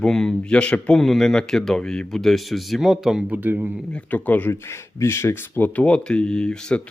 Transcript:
Бо я ще повну не накидав її. Буде ось зима, там буде, як то кажуть, більше експлуатувати і все.